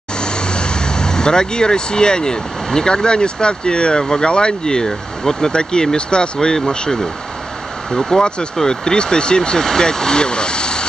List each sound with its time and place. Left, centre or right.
0.2 s speech: left
4.3 s speech: left